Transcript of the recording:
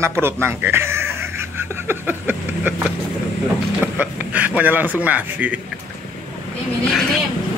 Perut nangke. Maunya langsung nasi. Ini.